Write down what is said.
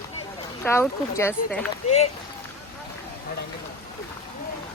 Crowd खूप जास्त आहे.